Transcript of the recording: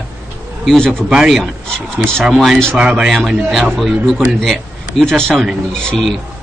Use of barium. So it means someone swallow barium, and therefore you look on the ultrasound and you see.